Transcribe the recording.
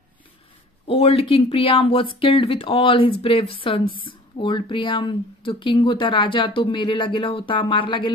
Old King Priam was killed with all his brave sons. Old Priam जो king होता, राजा, तो मेलेला गेला होता, मारला गेला.